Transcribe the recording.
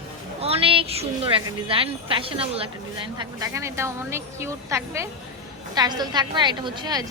অনেক সুন্দর একটা ডিজাইন, ফ্যাশনেবল একটা ডিজাইন থাকবে। দেখেন এটা অনেক কিউট থাকবে, টার্সেল থাকবে। আর এটা হচ্ছে।